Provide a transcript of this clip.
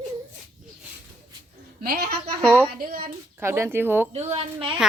แม่ฮักก็ หก 5 เดือน เข้าเดือนที่ 6 เดือนแม่